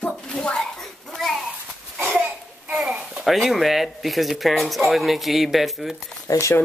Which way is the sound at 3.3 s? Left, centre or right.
Centre.